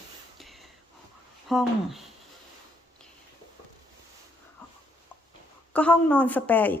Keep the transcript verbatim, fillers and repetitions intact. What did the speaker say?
ห้อง ก็ห้องนอน spare อีก